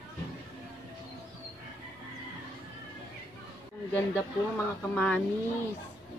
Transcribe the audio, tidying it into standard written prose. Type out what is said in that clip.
Ang ganda po mga kamamis.